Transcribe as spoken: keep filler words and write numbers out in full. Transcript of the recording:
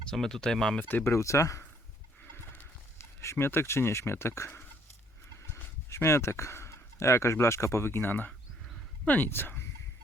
Co my tutaj mamy w tej bryłce? Śmietek czy nie śmietek? Śmietek. Jakaś blaszka powyginana. No nic.